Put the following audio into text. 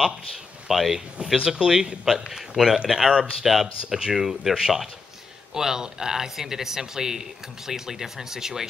By physically, but when an Arab stabs a Jew, they're shot. Well, I think that it's simply a completely different situation.